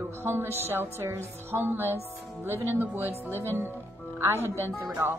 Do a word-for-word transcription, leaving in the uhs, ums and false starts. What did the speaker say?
Homeless shelters, homeless, living in the woods, living, I had been through it all.